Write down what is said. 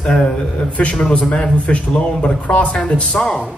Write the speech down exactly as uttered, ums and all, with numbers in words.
Uh, a fisherman was a man who fished alone, but a cross-handed song.